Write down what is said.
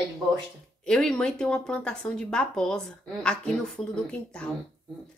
De bosta. Eu e mãe tem uma plantação de babosa aqui no fundo do quintal.